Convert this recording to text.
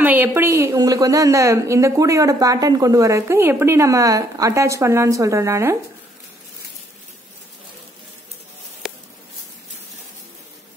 நம்ம எப்படி உங்களுக்கு வந்து இந்த கூடையோட பேட்டர்ன் கொண்டு வரதுக்கு எப்படி நம்ம அட்டாச் பண்ணலாம்னு சொல்கிறேன் நான்.